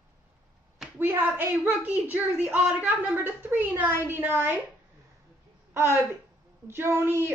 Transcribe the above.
We have a rookie jersey autograph number to 399 of Joni